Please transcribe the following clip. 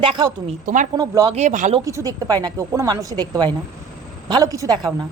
দেখাও তুমি, তোমার কোনো ব্লগে ভালো কিছু দেখতে পায় না কেউ, কোনো মানুষই দেখতে পায় না, ভালো কিছু দেখাও না।